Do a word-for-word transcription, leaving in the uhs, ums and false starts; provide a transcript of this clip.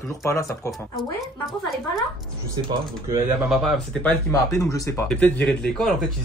Toujours pas là, sa prof. Hein. Ah ouais? Ma prof, elle est pas là? Je sais pas. Donc euh, elle, m'a pas, c'était pas elle qui m'a appelé, donc je sais pas. Elle est peut-être virée de l'école en fait.